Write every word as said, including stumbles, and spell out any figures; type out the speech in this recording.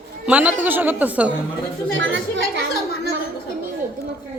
মান্নাত গোসা করতেছো?